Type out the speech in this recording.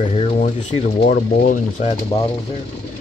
Right here, once you see the water boiling inside the bottles there.